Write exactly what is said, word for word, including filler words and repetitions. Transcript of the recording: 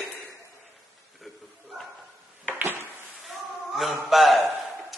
Number five.